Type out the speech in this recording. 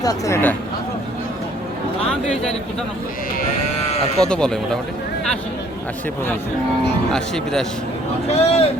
যাচ্ছেন এটা? আর কত বলে মোটামুটি? 80 পর্যন্ত, 80 82।